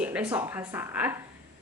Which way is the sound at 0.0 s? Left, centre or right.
Centre.